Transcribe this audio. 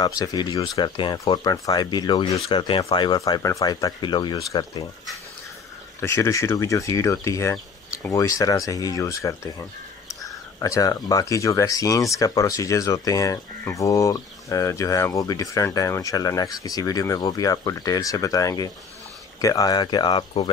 से feed use करते हैं। 4.5 भी लोग यूज़ करते हैं, 5 और 5.5 तक भी लोग यूज़ करते हैं। तो शुरू शुरू की जो फीड होती है वो इस तरह से ही यूज़ करते हैं। अच्छा, बाकी जो वैक्सीन्स का प्रोसीजर्स होते हैं वो जो है वो भी डिफरेंट हैं। इंशाल्लाह नेक्स्ट किसी वीडियो में वो भी आपको डिटेल से बताएंगे कि आया कि आपको।